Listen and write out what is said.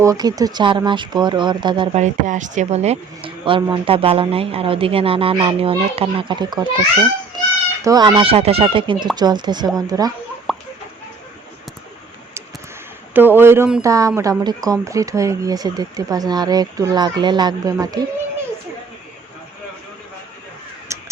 ও কিন্তু 4 মাস পর ওর দাদার বাড়িতে আসছে বলে ওর মনটা ভালো নাই। আর ওদিকে নানা নানি অনেক কান্নাকাটি করতেছে। তো আমার সাথে সাথে কিন্তু চলতেছে বন্ধুরা। তো ওই রুমটা মোটামুটি কমপ্লিট হয়ে গিয়েছে, দেখতে পাচ্ছেন। আরও একটু লাগলে লাগবে মাটি।